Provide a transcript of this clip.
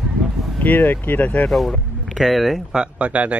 က့ၤဒီးက့ၤတၢ်ဆၢကတီၢ်အိၣ်လီၤ. ခဲအံၤန့ၣ် ပှၤကျါန့ၣ်